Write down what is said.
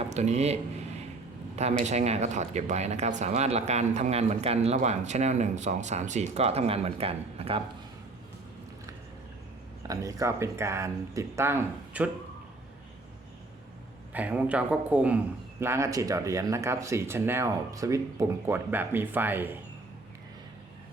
ตัวนี้ ถ้าไม่ใช้งานก็ถอดเก็บไว้นะครับ สามารถหลักการทำงานเหมือนกันระหว่าง Channel 1 2 3 4 ก็ทำงานเหมือนกันนะครับ อันนี้ก็เป็นการติดตั้งชุด แผงวงจรควบคุมรางอัดฉีดหยอดเหรียญนะครับ4 Channel สวิตช์ปุ่มกดแบบมีไฟ